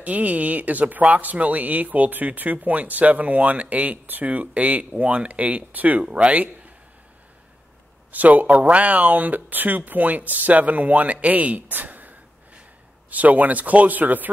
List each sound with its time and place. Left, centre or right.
0.0 s speech: right
8.1 s speech: right